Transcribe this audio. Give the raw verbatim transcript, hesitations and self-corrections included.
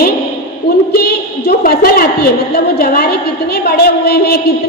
उनकी जो फसल आती है, मतलब वो जवारे कितने बड़े हुए हैं, कितने।